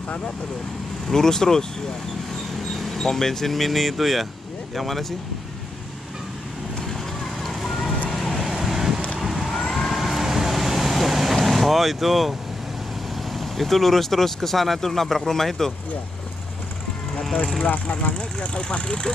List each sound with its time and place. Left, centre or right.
1.0 s speech: centre
2.5 s speech: centre
7.4 s fire: centre
8.1 s vehicle: centre
13.3 s speech: centre
17.1 s vehicle: centre
18.1 s speech: left